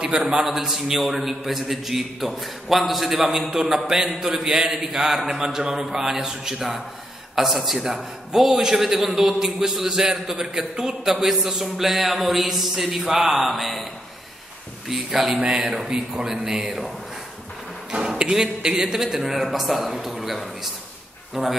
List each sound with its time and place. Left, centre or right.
0.0 s a man's voice: centre
14.9 s a man's voice: centre
15.3 s a man's voice: centre
18.0 s a man's voice: centre